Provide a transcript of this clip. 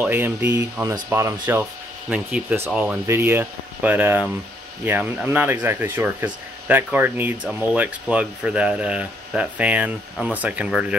AMD on this bottom shelf and then keep this all NVIDIA. But yeah, I'm not exactly sure because that card needs a Molex plug for that fan, unless I convert it.